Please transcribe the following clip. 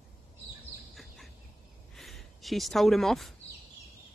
She's told him off.